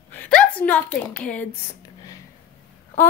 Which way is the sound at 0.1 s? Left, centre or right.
Centre.